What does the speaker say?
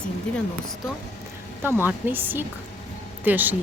7,90. Томатний сік теж є.